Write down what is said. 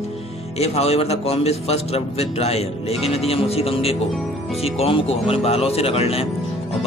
If however the comb is first rubbed with dry hair, लेकिन यदि हम उसी कंघे को, उसी कॉम्ब को हमारे बालों से रगड़ लें और।